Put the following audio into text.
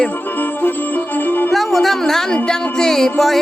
ลาวทำทานจั่งซี้บ่เห